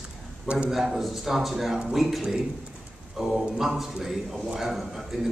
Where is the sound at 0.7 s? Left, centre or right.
Centre.